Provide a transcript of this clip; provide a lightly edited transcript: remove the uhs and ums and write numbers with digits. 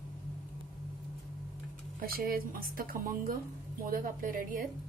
असे मस्त खमंग मोदक आपले रेडी आहेत.